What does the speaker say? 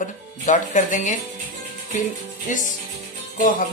Dot कर देंगे। फिर इसको हम।